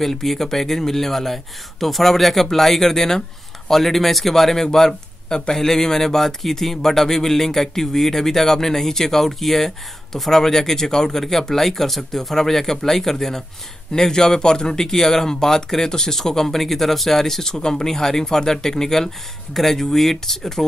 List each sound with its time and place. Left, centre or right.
0.0 s speech: centre